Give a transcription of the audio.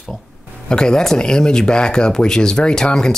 Okay, that's an image backup, which is very time